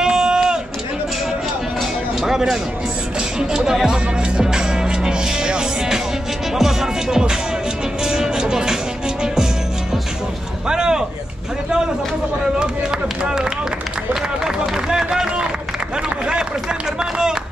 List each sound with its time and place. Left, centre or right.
0.0 s run: right
2.2 s speech: centre
3.8 s music: right
6.5 s music: centre
10.7 s a sound: right
13.2 s run: right
14.4 s run: centre
17.0 s run: right